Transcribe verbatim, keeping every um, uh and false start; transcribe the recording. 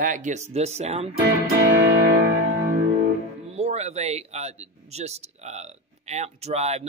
That gets this sound. More of a uh, just uh, amp drive.